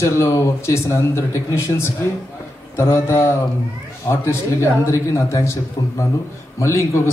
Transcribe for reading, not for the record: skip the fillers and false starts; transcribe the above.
పిక్చర్లో వర్క్ చేసిన అందరు టెక్నీషియన్స్కి, తర్వాత ఆర్టిస్టులకి అందరికీ నా thanks చెప్పుకుంటున్నాను. మళ్ళీ ఇంకొక.